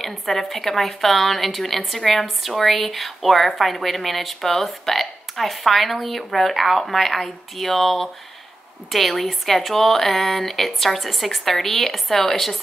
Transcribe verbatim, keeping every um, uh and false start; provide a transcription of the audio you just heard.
Instead of pick up my phone and do an Instagram story or find a way to manage both. But I finally wrote out my ideal daily schedule, and it starts at six thirty, so it's just